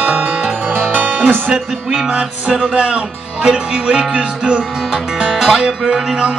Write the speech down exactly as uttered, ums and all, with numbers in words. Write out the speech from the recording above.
And they said that we might settle down, get a few acres dug, fire burning on.